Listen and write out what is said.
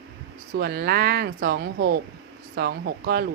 ส่วนล่าง 26 26 ก็หลุด